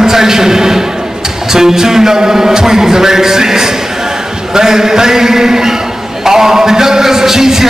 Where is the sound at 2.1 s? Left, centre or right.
Right.